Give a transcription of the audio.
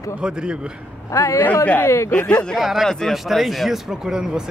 Rodrigo. Aê, Rodrigo. Beleza, cara? Caraca, tô uns 3 dias procurando você.